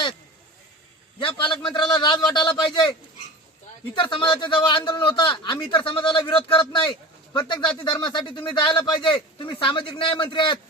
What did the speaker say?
या पालकमंत्र्याला लाज वाटायला पाहिजे. इतर समाजाचे जेव्हा आंदोलन होता, आम्ही इतर समाजाला विरोध करत नाही. प्रत्येक जाती धर्मासाठी तुम्ही जायला पाहिजे. तुम्ही सामाजिक न्याय मंत्री आहेत.